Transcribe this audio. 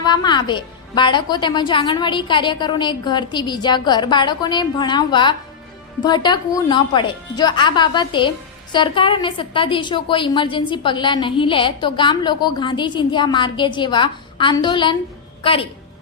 આવે. બાળકો તેમજ આંગણવાડી કાર્યકરોને એક ઘરથી બીજા ઘર બાળકોને ભણાવવા ભટકવું ન પડે. જો આ બાબતે સરકાર અને સત્તાધીશો કોઈ ઇમરજન્સી પગલાં નહીં લે તો ગામ લોકો ગાંધી ચિંધ્યા માર્ગે જેવા આંદોલન કરી.